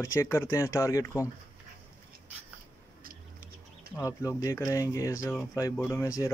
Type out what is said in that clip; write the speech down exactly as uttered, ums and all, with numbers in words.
और चेक करते हैं इस टारगेट को। आप लोग देख रहे हैं कि इस फ्लाई बोर्डों में से।